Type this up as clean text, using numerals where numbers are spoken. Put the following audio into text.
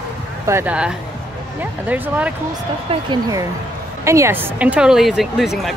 But yeah, there's a lot of cool stuff back in here. And yes, I'm totally losing my